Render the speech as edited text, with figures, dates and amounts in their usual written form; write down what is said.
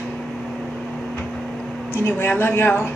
Anyway, I love y'all.